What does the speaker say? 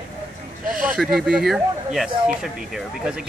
Should he be here? Yes, he should be here because again.